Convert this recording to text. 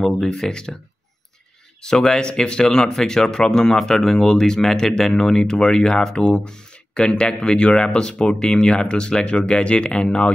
Will be fixed. So guys, if still not fix your problem after doing all these methods, then no need to worry. You have to contact with your Apple support team. You have to select your gadget, and now